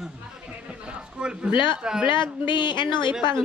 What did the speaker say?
Vlog ni ano, Ipang.